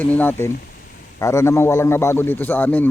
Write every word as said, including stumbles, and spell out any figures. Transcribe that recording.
Natin para naman walang nabago dito sa amin.